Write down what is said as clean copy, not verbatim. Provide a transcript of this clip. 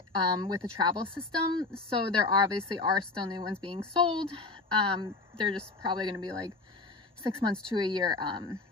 with the travel system. So there obviously are still new ones being sold. They're just probably going to be like 6 months to a year.